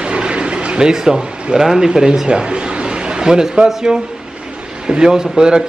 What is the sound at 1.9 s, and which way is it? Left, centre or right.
A man's voice, centre.